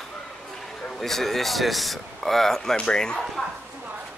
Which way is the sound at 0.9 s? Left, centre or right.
Centre.